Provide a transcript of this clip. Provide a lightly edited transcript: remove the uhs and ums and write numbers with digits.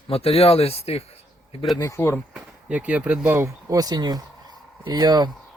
Матеріали з тих гібридних форм, які я придбав осінню. І я